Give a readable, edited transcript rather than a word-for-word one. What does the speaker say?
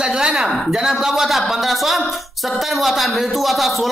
जो है ना जन्म कब हुआ था? 1570 में हुआ था। मृत्यु हुआ था।